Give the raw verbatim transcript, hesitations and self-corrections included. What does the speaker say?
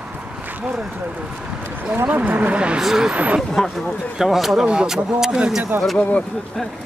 Tamam.